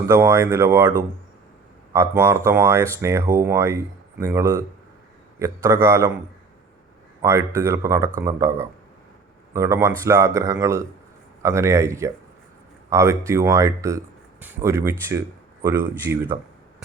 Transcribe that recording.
സത്യസന്ധമായ നിലപാടും ആത്മാർത്ഥമായ സ്നേഹവുമായി നിങ്ങൾ എത്ര കാലം ആയിട്ട് ചിലപ്പോൾ നടക്കുന്നുണ്ടാകാം. നിങ്ങളുടെ മനസ്സിലെ ആഗ്രഹങ്ങൾ അങ്ങനെയായിരിക്കാം, ആ വ്യക്തിയുമായിട്ട് ഒരുമിച്ച് ഒരു ജീവിതം.